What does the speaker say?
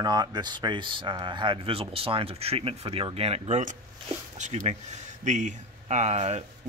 Or not this space had visible signs of treatment for the organic growth. Excuse me. The